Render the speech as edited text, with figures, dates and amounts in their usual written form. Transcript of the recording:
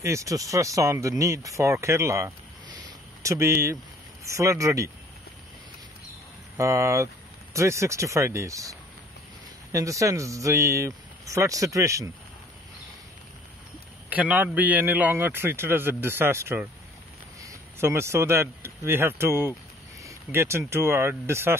Is to stress on the need for Kerala to be flood ready 365 days. In the sense, the flood situation cannot be any longer treated as a disaster, so much so that we have to get into our disaster.